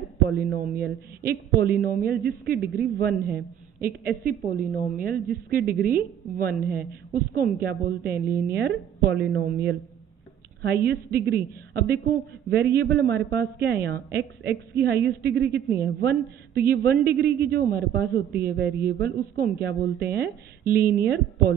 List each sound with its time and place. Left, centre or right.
0.3 s a man's voice: right